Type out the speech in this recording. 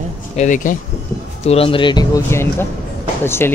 ये देखें तुरंत रेडी हो गया इनका। तो चलिए।